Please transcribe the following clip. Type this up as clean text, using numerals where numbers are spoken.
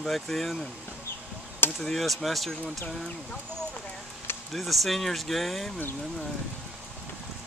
Back then, and went to the U.S. Masters one time, and do the seniors game, and then I